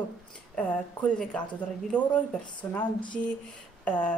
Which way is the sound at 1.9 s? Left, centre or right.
Left.